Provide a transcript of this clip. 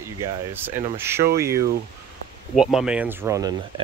You guys, and I'm gonna show you what my man's running.